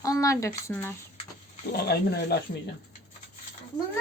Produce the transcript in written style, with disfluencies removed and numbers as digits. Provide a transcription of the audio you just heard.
Onlar döksünler. Dur Aymin öyle açmayacağım. Bunlar.